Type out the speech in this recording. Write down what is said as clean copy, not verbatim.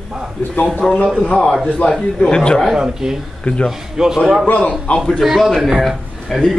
Just don't throw nothing hard, just like you're doing, Good job. all right? Good job. You want So your brother, I'm gonna put your brother in there, and he.